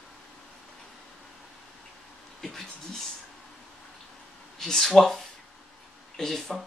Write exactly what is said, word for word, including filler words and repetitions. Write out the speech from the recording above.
Et petit dix, j'ai soif et j'ai faim.